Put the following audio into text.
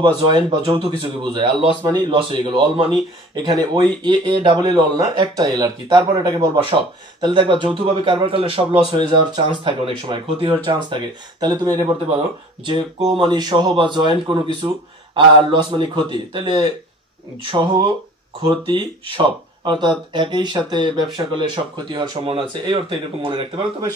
বা জয়েন্ট বা যৌথ কিছুকে বোঝায়। আর লস মানে লস হয়ে গেল। অল মানে এখানে ওই A A double L all না, একটা এল আর কি। তারপর এটাকে বলবা সব। তাহলে দেখবা যৌথভাবে কারবার করলে সব লস হয়ে যাওয়ার চান্স থাকে, অনেক সময় ক্ষতি হওয়ার চান্স থাকে। তাহলে তুমি এটা বলতে পারো যে কো মানে সহ বা জয়েন্ট কোনো কিছু, আর লস মানে ক্ষতি। তাহলে সহ ক্ষতি সব, অর্থাৎ একই সাথে ব্যবসা করলে সব ক্ষতি হওয়ার সম্ভাবনা আছে, এই অর্থে এরকম মনে রাখতে পারো। তবে।